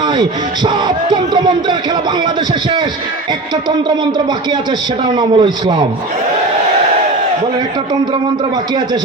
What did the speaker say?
সব তন্ত্রমন্ত্রের খেলা বাংলাদেশে শেষ। একটা তন্ত্রমন্ত্র বাকি আছে, সেটার নাম হলো ইসলাম। বলেন, একটা তন্ত্রমন্ত্র বাকি আছে।